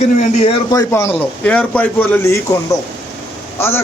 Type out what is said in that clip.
വേണ്ടി air പൈപ്പാണല്ലോ, air pipe വല്ല ലീക്കുണ്ടോ? അതൊക്കെ.